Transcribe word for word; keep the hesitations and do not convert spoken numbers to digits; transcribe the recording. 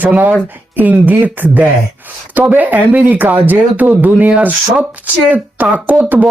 ইঙ্গিত দেয়। তবে আমেরিকা যেহেতু দুনিয়ার সবচেয়ে তাকত।